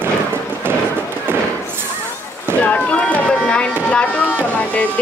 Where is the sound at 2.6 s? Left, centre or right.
Centre.